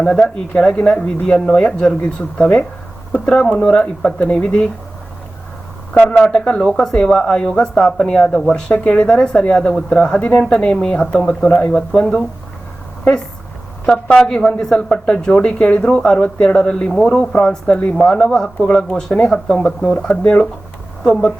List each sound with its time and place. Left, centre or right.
0.0 s speech: centre
6.1 s speech: centre
14.8 s speech: centre
17.9 s speech: centre
21.0 s speech: centre